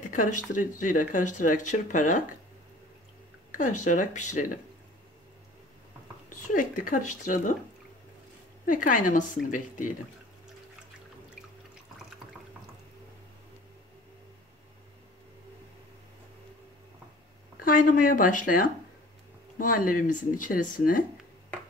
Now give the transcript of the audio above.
Karıştırıcıyla karıştırarak, çırparak, karıştırarak pişirelim. Sürekli karıştıralım ve kaynamasını bekleyelim. Kaynamaya başlayan muhallebimizin içerisine